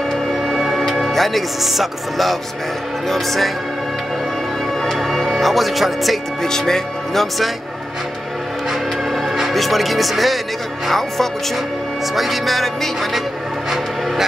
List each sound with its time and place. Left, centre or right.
0.1 s music: centre
1.6 s speech: centre
4.9 s speech: centre
6.4 s speech: centre
9.5 s speech: centre